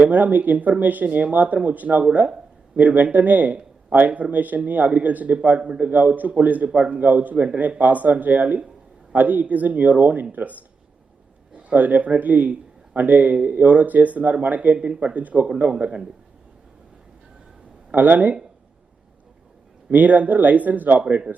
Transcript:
ఏమైనా మీకు ఇన్ఫర్మేషన్ ఏమాత్రం వచ్చినా కూడా మీరు వెంటనే ఆ ఇన్ఫర్మేషన్ని అగ్రికల్చర్ డిపార్ట్మెంట్ కావచ్చు, పోలీస్ డిపార్ట్మెంట్ కావచ్చు, వెంటనే పాస్ ఆన్ చేయాలి. అది it is in your own interest. So అది డెఫినెట్లీ అంటే ఎవరో చేస్తున్నారు మనకేంటి అని పట్టించుకోకుండా ఉండకండి. అలానే మీరందరూ లైసెన్స్డ్ ఆపరేటర్స్.